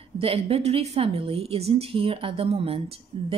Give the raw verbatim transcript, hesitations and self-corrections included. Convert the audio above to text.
The Albadri family isn't here at the moment.